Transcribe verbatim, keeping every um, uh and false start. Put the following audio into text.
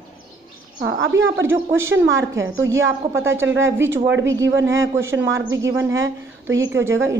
अब यहाँ पर जो क्वेश्चन मार्क है तो ये आपको पता चल रहा है which word भी गिवन है, क्वेश्चन मार्क भी गिवन है, तो ये क्या हो जाएगा?